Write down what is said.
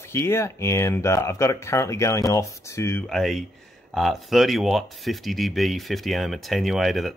Here, and I've got it currently going off to a 30 watt 50 dB 50 ohm attenuator.